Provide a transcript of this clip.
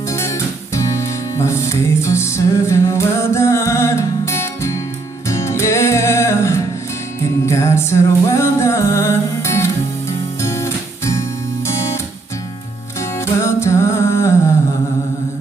My faithful servant, well done. Yeah. And God said, well done. Well done.